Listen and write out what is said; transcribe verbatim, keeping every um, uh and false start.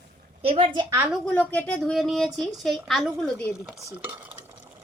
এবার যে আলুগুলো কেটে ধুয়ে নিয়েছি সেই আলুগুলো দিয়ে দিচ্ছি।